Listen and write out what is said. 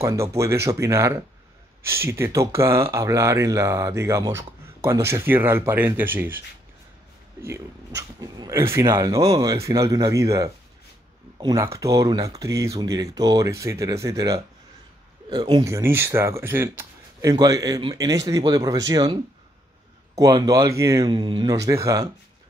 Cuando puedes opinar si te toca hablar en la, digamos, cuando se cierra el paréntesis. El final, ¿no? El final de una vida. Un actor, una actriz, un director, etcétera, etcétera. Un guionista. En este tipo de profesión, cuando alguien nos deja,